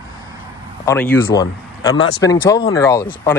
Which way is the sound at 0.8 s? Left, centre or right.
Centre.